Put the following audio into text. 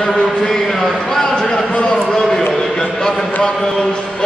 Routine, and our clowns are going to put on a rodeo. They've got bucking broncos,